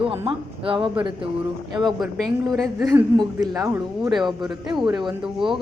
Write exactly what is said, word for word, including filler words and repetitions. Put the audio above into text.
ಅಮ್ಮ ಯಾವಾಗ ಬರುತ್ತೆ ಊರು, ಯಾವಾಗ ಬರುತ್ತೆ? ಬೆಂಗಳೂರೇ ಮುಗ್ದಿಲ್ಲ, ಅವಳು ಊರು ಯಾವಾಗ ಬರುತ್ತೆ, ಊರೇ ಒಂದು ಹೋಗ.